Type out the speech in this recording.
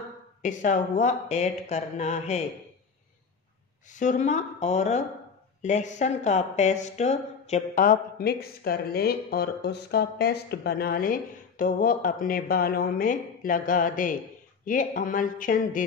पिसा हुआ ऐड करना है। सुरमा और लहसुन का पेस्ट जब आप मिक्स कर लें और उसका पेस्ट बना लें तो वो अपने बालों में लगा दें। ये अमल चंद दिन।